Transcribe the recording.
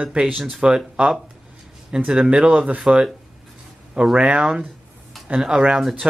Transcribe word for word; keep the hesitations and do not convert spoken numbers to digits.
The patient's foot up into the middle of the foot, around and around the toe.